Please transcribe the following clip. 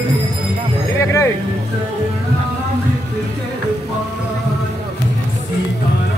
विवेक रे।